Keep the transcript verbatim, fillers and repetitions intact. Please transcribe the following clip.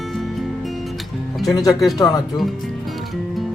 അച്ചുവിന് ചക്ക ഇഷ്ടമാണോ അച്ചു?